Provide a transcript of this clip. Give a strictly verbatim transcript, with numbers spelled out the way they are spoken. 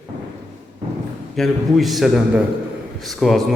Yəni bu hissədən də skvaznoy.